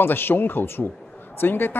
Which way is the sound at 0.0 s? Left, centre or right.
Left.